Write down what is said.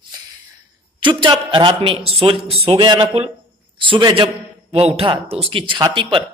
चुपचाप रात में सो गया नकुल। सुबह जब वह उठा तो उसकी छाती पर